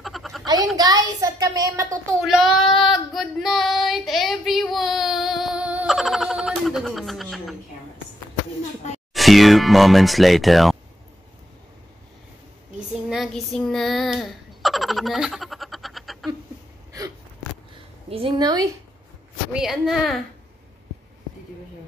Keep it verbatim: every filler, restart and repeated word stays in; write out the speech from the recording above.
Ayun guys, at kami matutulog. Good night, everyone! Few moments later. Gising na, gising na. Gabi na. Gising na, uy. Uwian na.